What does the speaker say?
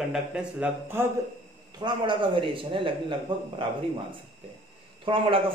Conductance लगभग थोड़ा मोड़ा का वेरिएशन है, लेकिन लगभग बराबर ही मान सकते हैं, थोड़ा मोड़ा का।